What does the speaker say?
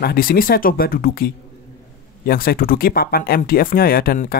Nah, di sini saya coba duduki. Yang saya duduki papan MDF-nya ya, dan